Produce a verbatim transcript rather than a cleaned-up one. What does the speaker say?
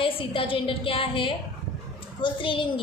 Sita gender क्या है? वो स्त्रीलिंगी।